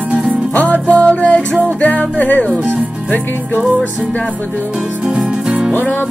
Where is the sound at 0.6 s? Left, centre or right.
Left.